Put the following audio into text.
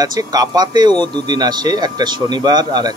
আছে কাপাতে ও দুদিন আসে, একটা শনিবার আর।